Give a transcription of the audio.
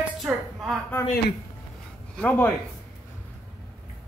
I mean, nobody.